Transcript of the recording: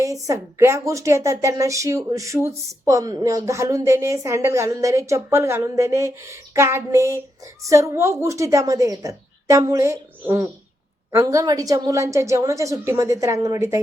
सगळ्या गोष्टी येतात. त्यांना शूज घालून देणे, सँडल घालून देणे, चप्पल घालून देणे, काढणे, सर्व गोष्टी त्यामध्ये येतात. त्यामुळे अंगणवाडीच्या मुलांच्या जेवणाच्या सुट्टीमध्ये तर अंगणवाडी ताई.